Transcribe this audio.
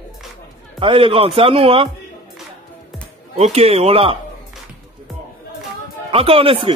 Allez les grandes, c'est à nous, hein. Ok, on l'a. Encore on inscrit.